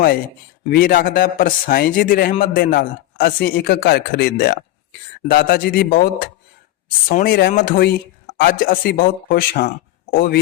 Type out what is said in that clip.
آئے۔ ویر آکھدا، پر سائیں جی دی رحمت دے نال اسیں اک گھر خریدیا۔ داتا جی دی بہت سوہنی رحمت ہوئی، اج اسیں بہت خوش ہاں۔ اوہ۔